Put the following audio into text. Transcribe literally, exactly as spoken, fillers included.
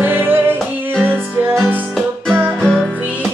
Is just above.